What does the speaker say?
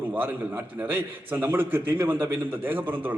வாருங்கள் நாட்டினரை. நம்மளுக்கு தீமை வந்த பின்னும் இந்த தேகபுரந்தோள்.